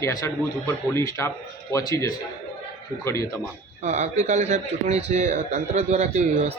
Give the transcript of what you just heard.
63 booth ઉપર polling staff પહોંચી જશે, ટુકડીઓ તમામ. આવતીકાલે સાહેબ ચૂંટણી છે, તંત્ર દ્વારા કેવી વ્યવસ્થા?